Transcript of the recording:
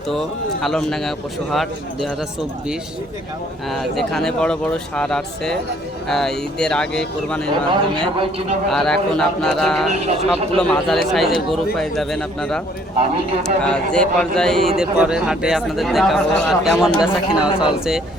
তো আলমডাঙ্গা পশুহাট 2024, যেখানে বড় বড় সার আসছে ঈদের আগে কোরবানির মাধ্যমে। আর এখন আপনারা সবগুলো মাঝারি সাইজের গরু পেয়ে যাবেন আপনারা। যে পর্যায়ে ঈদের পরের হাটে আপনাদের দেখাবো আর কেমন বেচা কেনা চলছে।